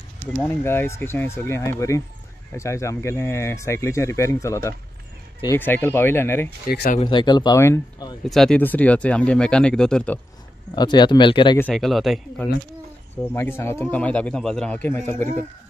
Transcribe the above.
Good morning guys, कशें आहाय सगळीं? हांय बरी. आयज आमगेलें सायकलीचें रिपेरींग चलता. एक सायकल पावयल्या न्ही रे, एक सायकल पावयन ती दुसरी वचय आमगे मेकानीक दोतोर तो अचय आतां मेलकेरागे सायकल वताय, कळ्ळें? सो मागीर सांगा तुमकां, मागीर दाखयता बाजारान. ओके, मागीर बरी कर.